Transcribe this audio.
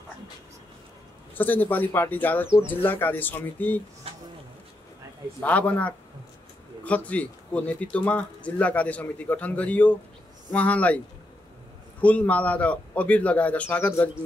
सचेत नेपाली पार्टी जाजरकोट जिल्ला कार्य समिति भावना खत्रीको नेतृत्वमा जिल्ला कार्य समिति गठन गरियो। उहाँलाई फुलमाला र अबिर लगाएर स्वागत गरिदिनु।